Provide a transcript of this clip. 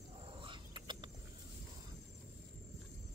(no speech)